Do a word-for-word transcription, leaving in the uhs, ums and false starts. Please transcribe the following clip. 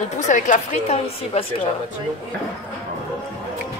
On pousse avec la frite hein, ici parce que...